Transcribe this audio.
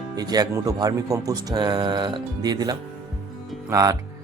এই যে এক মুঠো ভার্মি কম্পোস্ট দিয়ে দিলাম। আর